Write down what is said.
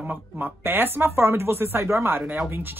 Uma péssima forma de você sair do armário, né? Alguém te